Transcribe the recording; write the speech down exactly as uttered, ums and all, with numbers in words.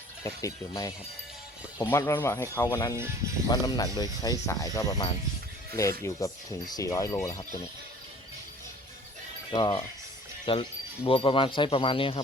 จะติดหรือไม่ครับ ผมวัดน้ำหนักให้เขาวันนั้นวัดน้ำหนักโดยใช้สายก็ประมาณ rate อยู่กับถึง สี่ร้อย โลแล้วครับตัวนี้ ก็จะวัวประมาณไซส์ประมาณนี้ครับ